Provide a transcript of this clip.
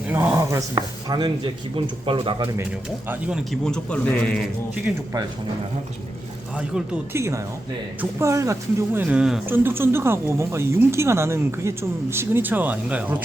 아, 그렇습니다. 반은 이제 기본 족발로 나가는 메뉴고, 아, 이거는 기본 족발로 나가는 거고. 튀긴 족발 전용이라 생각하시면 됩니다. 아, 이걸 또 튀기나요? 네. 족발 같은 경우에는 쫀득쫀득하고 뭔가 이 윤기가 나는 그게 좀 시그니처 아닌가요?